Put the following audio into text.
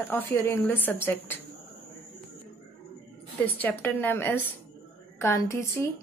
Of your English subject. This chapter name is Gandhiji.